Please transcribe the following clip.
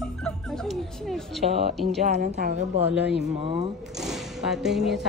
اینجا الان طبقه بالاییم ما، بعد بریم یه.